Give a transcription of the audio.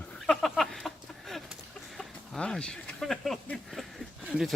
아씨. 우리.